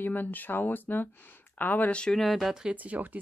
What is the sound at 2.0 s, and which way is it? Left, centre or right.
Speech, centre.